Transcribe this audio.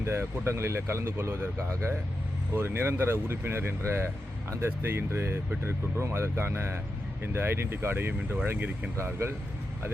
இந்த கூட்டங்களில் கலந்து கொள்வதற்காக ஒரு நிரந்தர உறுப்பினர் என்ற அந்தஸ்தை இன்று பெற்றிருக்கின்றோம். அதற்கான இந்த ஐடென்டி கார்டையும் இன்று வழங்கியிருக்கின்றார்கள்.